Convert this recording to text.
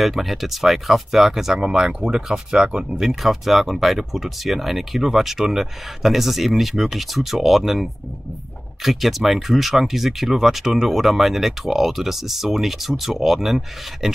Man hätte zwei Kraftwerke, sagen wir mal ein Kohlekraftwerk und ein Windkraftwerk und beide produzieren eine Kilowattstunde. Dann ist es eben nicht möglich zuzuordnen, kriegt jetzt mein Kühlschrank diese Kilowattstunde oder mein Elektroauto. Das ist so nicht zuzuordnen.